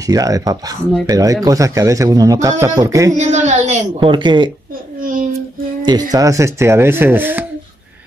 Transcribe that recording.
Papá. No hay problema. Pero hay cosas que a veces uno no capta. ¿Por qué? La lengua. Porque estás a veces.